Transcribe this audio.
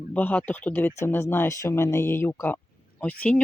Багато хто дивиться, не знає, що в мене є юка осіннього.